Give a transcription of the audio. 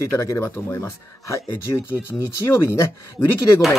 ていただければと思います。はい、11日日曜日にね、売り切れごめん。